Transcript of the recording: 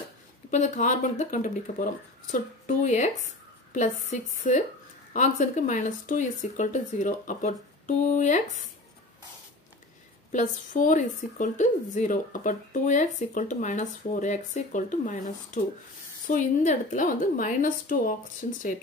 இப்போ இந்த கார்பன் தான் கண்டுபிடிக்க போகிறோம். So 2x plus 6, ஆக்சிஜனுக்கு -2 is equal to 0. அப்போ 2x plus 4 is equal to 0. அப்போ 2x equal to -4, x equal to -2. So இந்த இடத்துல வந்து -2 ஆக்சிஜன் ஸ்டேட்.